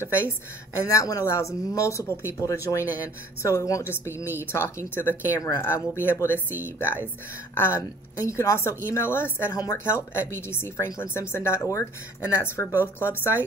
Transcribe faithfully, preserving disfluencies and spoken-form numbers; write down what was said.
To face, and that one allows multiple people to join in, so it won't just be me talking to the camera. Um, we'll be able to see you guys. Um, and you can also email us at homework help at b g c franklin simpson dot org, and that's for both club sites.